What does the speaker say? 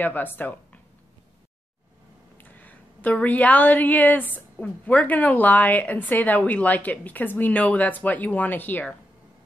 Of us don't. The reality is, we're gonna lie and say that we like it because we know that's what you want to hear.